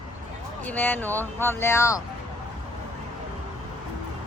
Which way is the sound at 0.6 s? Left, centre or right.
Centre.